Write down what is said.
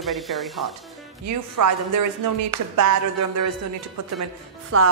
Already very hot. You fry them. There is no need to batter them. There is no need to put them in flour.